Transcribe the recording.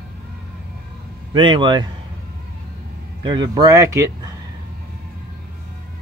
But anyway, there's a bracket.